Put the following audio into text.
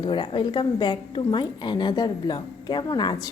বন্ধুরা, welcome back to my another blog. কেমন আছো?